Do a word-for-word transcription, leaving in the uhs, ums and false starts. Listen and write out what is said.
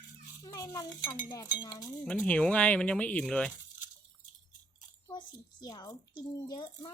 ทำไมมันสั่นแบบนั้น มันหิวไง มันยังไม่อิ่มเลย ตัวสีเขียวกินเยอะมาก